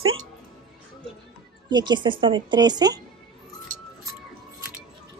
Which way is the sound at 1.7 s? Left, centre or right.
Centre.